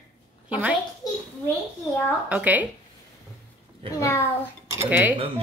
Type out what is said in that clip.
He might. Okay, keep right here. Okay. No. Okay.